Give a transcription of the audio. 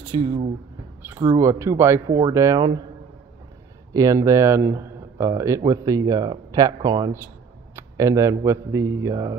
To screw a 2x4 down, and then it with the Tapcons, and then with the